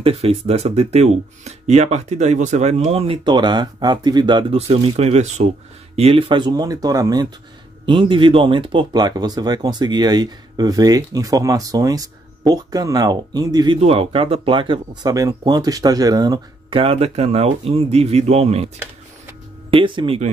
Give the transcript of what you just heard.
Interface dessa DTU. E a partir daí você vai monitorar a atividade do seu microinversor. E ele faz o monitoramento individualmente por placa. Você vai conseguir aí ver informações por canal individual. Cada placa sabendo quanto está gerando cada canal individualmente. Esse micro